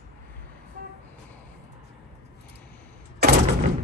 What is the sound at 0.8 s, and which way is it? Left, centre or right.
Vehicle, right.